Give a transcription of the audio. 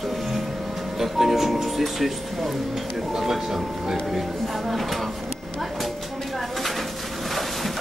Так, Танюша, может здесь сесть? На 2 часа.